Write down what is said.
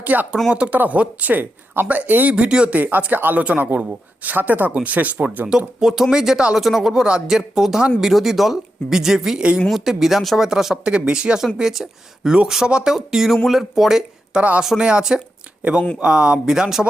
কি আক্রমণাত্মক তারা হচ্ছে, আমরা এই ভিডিওতে আজকে আলোচনা করব, সাথে থাকুন শেষ পর্যন্ত। তো প্রথমেই যেটা আলোচনা করব, রাজ্যের প্রধান বিরোধী দল বিজেপি এই মুহূর্তে বিধানসভায় তারা সবথেকে বেশি আসন পেয়েছে, লোকসভাতেও তৃণমূলের পরে তারা আসনে আছে এবং বিধানসভা।